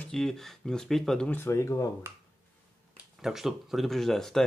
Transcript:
Не успеть подумать своей головой. Так что предупреждаю, ставим.